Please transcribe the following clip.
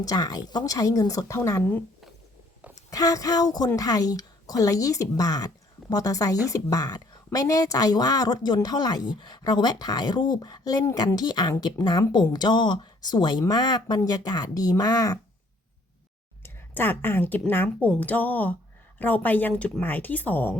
จ่ายต้องใช้เงินสดเท่านั้น ค่าเข้าคนไทยคนละ 20 บาท มอเตอร์ไซค์20 บาท ไม่แน่ใจว่ารถยนต์เท่าไหร่ เราแวะถ่ายรูปเล่นกันที่อ่างเก็บน้ำโป่งจ้อ สวยมากบรรยากาศดีมาก จากอ่างเก็บน้ำโป่งจ้อ เราไปยังจุดหมายที่2